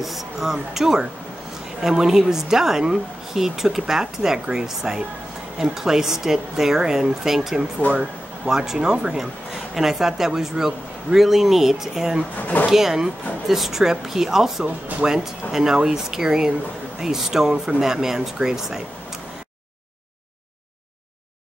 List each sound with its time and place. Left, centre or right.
0.0 s speech: centre
12.4 s speech: left
12.7 s speech: centre